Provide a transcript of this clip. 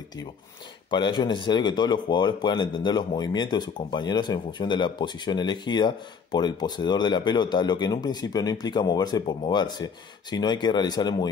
Para ello es necesario que todos los jugadores puedan entender los movimientos de sus compañeros en función de la posición elegida por el poseedor de la pelota, lo que en un principio no implica moverse por moverse, sino hay que realizar el movimiento.